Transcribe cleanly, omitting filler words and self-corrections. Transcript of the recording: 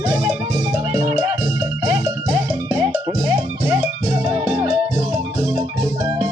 มือวัยรุ่นมือวัยรุ่นเอ๊ะเอ๊ะเอ๊ะเอ๊ะเอ๊ะ